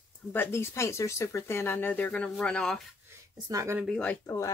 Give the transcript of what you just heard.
But these paints are super thin. I know they're going to run off. It's not going to be like the